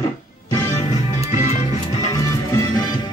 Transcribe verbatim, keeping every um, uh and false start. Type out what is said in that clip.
(no speech)